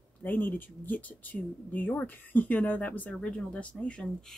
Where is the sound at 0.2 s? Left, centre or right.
Left.